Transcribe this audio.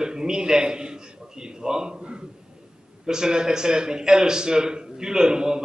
Mindenkit, aki itt van. Köszönetet szeretnék először külön mondani.